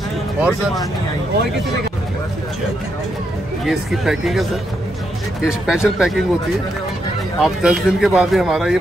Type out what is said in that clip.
और सर ये इसकी पैकिंग है सर, ये स्पेशल पैकिंग होती है। आप 10 दिन के बाद भी हमारा ये।